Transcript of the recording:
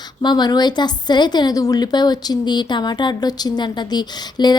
మా మనువు అయితే అస్సలే తినదు. ఉల్లిపాయ వచ్చింది, టమాటా అడ్డు వచ్చింది అంటది, లేదా.